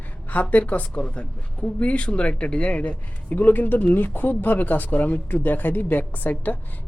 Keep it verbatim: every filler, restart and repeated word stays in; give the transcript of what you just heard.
হাতের কাজ করা থাকবে। খুবই সুন্দর একটা ডিজাইন এটা। এগুলো কিন্তু নিখুঁতভাবে কাজ করা। আমি একটু দেখাই দিই ব্যাক সাইডটা।